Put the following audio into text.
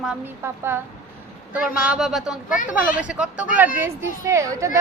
মামি পাপা, তোমার মা বাবা তোমাকে কত ভালোবেসে কতগুলো ড্রেস দিছে, ওইটা।